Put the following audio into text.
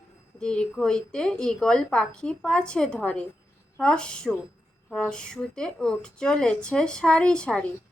দীর্ঘইতে eagle পাখি পাছে ধরে। হ্রস্ব, হ্রস্বতে উট চলেছে সারি সারি।